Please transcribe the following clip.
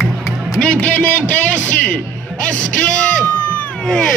Nous demandons aussi à ce que